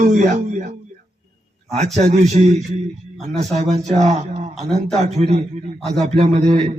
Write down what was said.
आजच्या दिवशी अण्णासाहेबांच्या अनंत आठवणी आज आपल्यामध्ये.